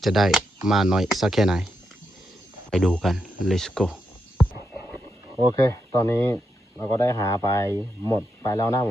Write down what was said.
จะได้มาน้อยสักแค่ไหน ไปดูกัน Let's go. โอเค ตอนนี้เราก็ได้หาไปหมดไปแล้วนะ